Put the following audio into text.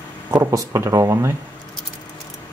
Корпус полірований.